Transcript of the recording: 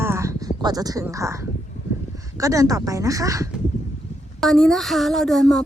กว่าจะถึงค่ะ ก็เดินต่อไปนะคะ ตอนนี้นะคะเราเดินมา